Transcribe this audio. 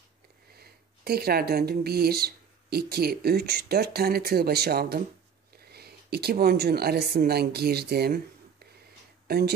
Tekrar döndüm. 1, 2, 3, 4 tane tığ başı aldım. 2 boncuğun arasından girdim. Önce